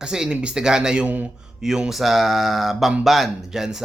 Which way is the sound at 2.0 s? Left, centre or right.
Centre.